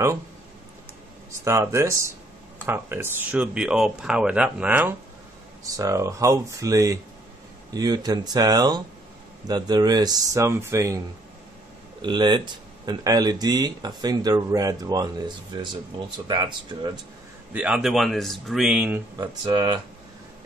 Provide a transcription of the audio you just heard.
Start this. It should be all powered up now. So hopefully you can tell that there is something lit, an LED. I think the red one is visible, so that's good. The other one is green, but